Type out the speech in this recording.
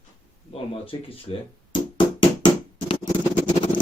Normal çekiçle.